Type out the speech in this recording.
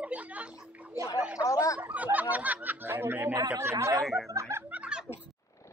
Rồi em chụp cho em cái máy.